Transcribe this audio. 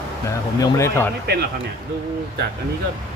นะผมยังไม่ได้ถอด ไม่เป็นหรอกครับเนี่ย ดูจากอันนี้ก็